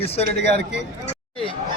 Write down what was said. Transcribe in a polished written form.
ఈశ్వరెడ్డి గారికి.